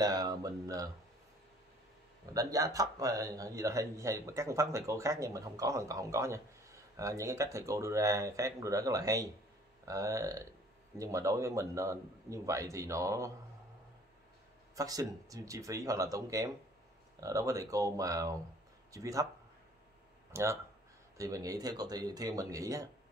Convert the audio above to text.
Là mình đánh giá thấp hay gì đó hay các phương pháp thầy cô khác, nhưng mình không có, hoàn toàn không có nha. Những cái cách thầy cô đưa ra khác đưa ra rất là hay, nhưng mà đối với mình như vậy thì nó phát sinh chi phí hoặc là tốn kém. Đối với thầy cô mà chi phí thấp đó, thì mình nghĩ theo mình nghĩ.